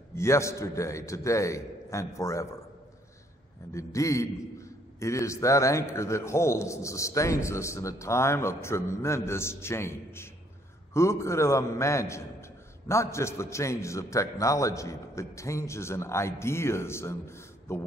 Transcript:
Yesterday, today, and forever. And indeed, it is that anchor that holds and sustains us in a time of tremendous change. Who could have imagined not just the changes of technology, but the changes in ideas and the